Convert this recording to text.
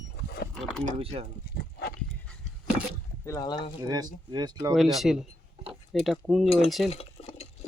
বেশি আছে। Rest. Oil seal, এটা কোন যে অয়েল সিল?